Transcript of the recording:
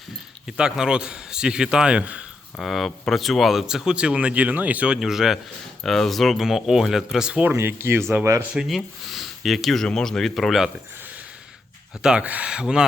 І так, народ, всіх вітаю. Працювали в цеху цілу неділю. Ну і сьогодні вже зробимо огляд прес-форм, які завершені, які вже можна відправляти. Так, у нас.